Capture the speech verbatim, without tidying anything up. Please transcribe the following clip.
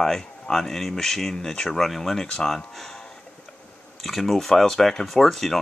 On any machine that you're running Linux on. You can move files back and forth. You don't